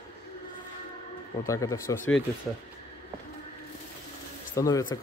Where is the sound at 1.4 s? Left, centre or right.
Centre.